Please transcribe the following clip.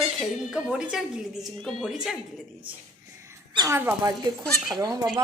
খেয়ে মুখে ভরিয়েছি আর গিলে দিয়েছি, মুখে ভরিয়েছি আর গিলে দিয়েছি। আমার বাবা আজকে খুব খাবে, আমার বাবা।